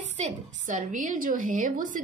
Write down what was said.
सिद्ध, सर्वेल जो है वो सिद्ध।